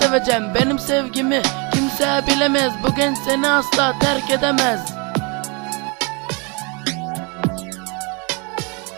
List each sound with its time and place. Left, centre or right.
0.0 s music: centre
7.4 s music: right